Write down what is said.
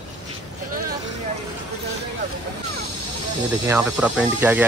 ये देखिए यहाँ पे पूरा पेंट किया गया।